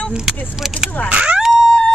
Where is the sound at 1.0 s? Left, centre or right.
Right.